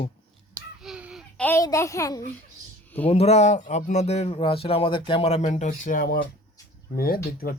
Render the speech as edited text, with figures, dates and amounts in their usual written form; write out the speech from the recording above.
এই দেখেন। তো বন্ধুরা, আপনাদের আসলে আমাদের ক্যামেরাম্যানটা হচ্ছে আমার মেয়ে, দেখতে পাচ্ছেন।